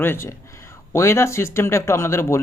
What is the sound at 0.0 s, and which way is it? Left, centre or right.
Speech, left.